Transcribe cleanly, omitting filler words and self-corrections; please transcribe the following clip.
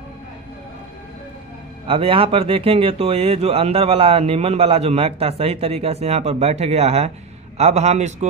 अब यहाँ पर देखेंगे तो ये जो अंदर वाला नीमन वाला जो माइक था सही तरीका से यहाँ पर बैठ गया है। अब हम इसको